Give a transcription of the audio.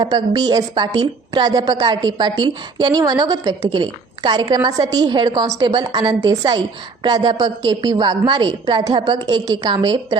प्राध्यापक BS Patil, प्राध्यापक RT Patil यांनी मनोगत व्यक्त केले. कार्यक्रमासाठी हेड कॉन्स्टेबल आनंद देसाई, प्राध्यापक KP Waghmare, प्राध्यापक AK Kamble.